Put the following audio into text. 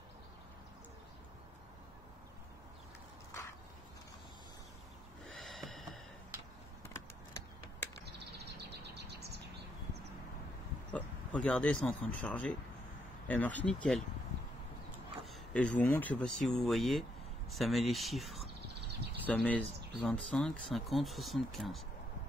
Oh, regardez, c'est en train de charger. Elle marche nickel. Et je vous montre, je sais pas si vous voyez, ça met les chiffres. Ça met 25, 50, 75.